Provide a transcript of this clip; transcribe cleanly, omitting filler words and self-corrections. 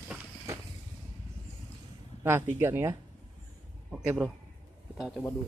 Nah, 3 nih ya. Oke bro, kita coba dulu.